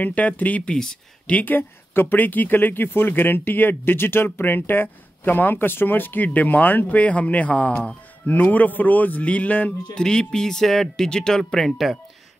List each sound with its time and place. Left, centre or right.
0.0 s speech: left
0.7 s speech: centre
1.2 s speech: left
1.5 s speech: left
9.9 s speech: centre